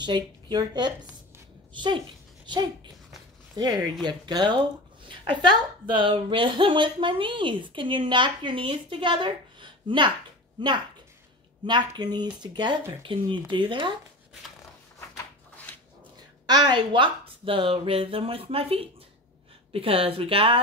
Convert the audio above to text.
Shake your hips. Shake, shake. There you go. I felt the rhythm with my knees. Can you knock your knees together? Knock, knock, knock your knees together. Can you do that? I walked the rhythm with my feet because we got